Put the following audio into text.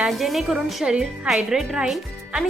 जेणेकरून शरीर हायड्रेट राहील आणि.